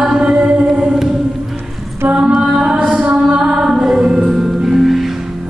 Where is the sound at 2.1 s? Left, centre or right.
Right.